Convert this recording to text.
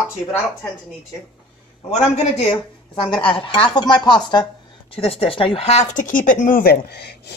To, but I don't tend to need to. And what I'm going to do is I'm going to add half of my pasta to this dish. Now you have to keep it moving.